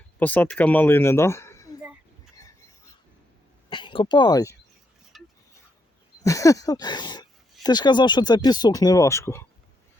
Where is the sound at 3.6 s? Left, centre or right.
Centre.